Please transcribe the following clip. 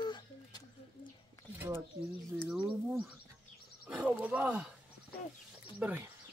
باید یه روز زیرو بو. خب بابا، بریم.